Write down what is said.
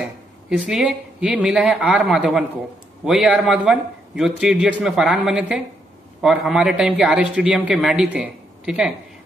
इसलिए ये मिला है are Madhavan को। वही are Madhavan जो 3 इडियट्स में फरहान बने थे और हमारे टाइम के RSTDM के मैडी थे, ठीक है।